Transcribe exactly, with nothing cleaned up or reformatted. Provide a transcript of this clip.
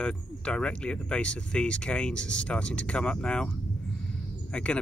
Directly at the base of these canes are starting to come up now. They're going to